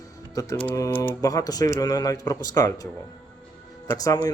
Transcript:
То багато шейверів вони навіть пропускають його. Так само і